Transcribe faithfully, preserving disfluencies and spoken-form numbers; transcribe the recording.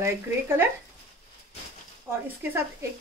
है grey colour, और इसके साथ एक।